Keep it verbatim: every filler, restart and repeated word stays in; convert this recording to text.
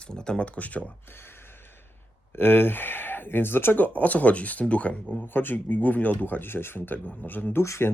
Na temat Kościoła. Yy, więc do czego, o co chodzi z tym duchem? Bo chodzi mi głównie o Ducha dzisiaj Świętego. No, że ten Duch Święty